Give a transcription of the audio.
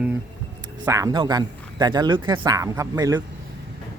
3เท่ากัน แต่จะลึกแค่3ครับไม่ลึก